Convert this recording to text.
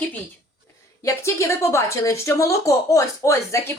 Кипіть. Як тільки ви побачили, що молоко ось-ось закипить,